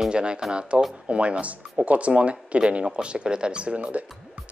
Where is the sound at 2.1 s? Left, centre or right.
Right.